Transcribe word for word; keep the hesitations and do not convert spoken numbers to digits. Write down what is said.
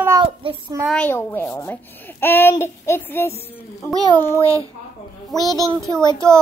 About the smile room, and it's this room with leading to a door.